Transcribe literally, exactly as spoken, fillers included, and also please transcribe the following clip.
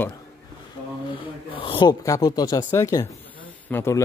Xo'p, kapotni ochasiz, aka. Motorlar.